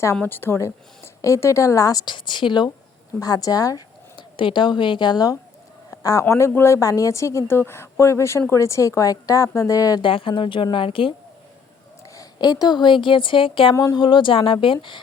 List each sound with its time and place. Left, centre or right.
0.2 s speech: left
2.0 s a woman's voice: left
3.2 s speech: left
4.2 s a woman's voice: left
5.9 s a sound: left
6.2 s speech: left
6.7 s speech: left
10.0 s speech: left
12.1 s speech: left